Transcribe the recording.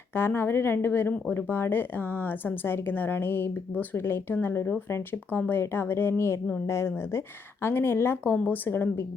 കാരണം അവർ രണ്ടുപേരും ഒരുപാട് സംസാരിക്കുന്നവരാണ്. ഈ ബിഗ് ബോസ് വീട്ടിലെ ഏറ്റവും നല്ലൊരു ഫ്രണ്ട്ഷിപ്പ് കോംബോ ആയിട്ട് അവർ തന്നെയായിരുന്നു ഉണ്ടായിരുന്നത്. അങ്ങനെ എല്ലാ കോമ്പോസുകളും ബിഗ്